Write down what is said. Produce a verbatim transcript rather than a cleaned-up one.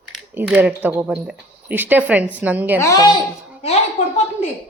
ಇದೆರಡು ತಗೊಬಂದೆ. ಇಷ್ಟೇ ಫ್ರೆಂಡ್ಸ್ ನನಗೆ ಅಂತ. ఏయ్, పడిపోతుంది.